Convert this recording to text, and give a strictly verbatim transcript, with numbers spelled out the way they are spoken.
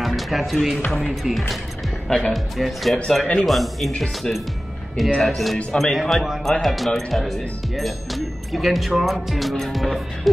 Tattooing community. Okay. Yes. Yep. So anyone interested in Yes. tattoos? I mean, I, Anyone I have no tattoos. Yes. Yeah. You, you can join to.